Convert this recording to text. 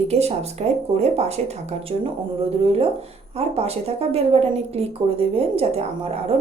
Subscribe করে পাশে থাকার জন্য অনুরোধ রইল। আর পাশে থাকা বেল বাটনে ক্লিক করে দেবেন যাতে আমার আরও।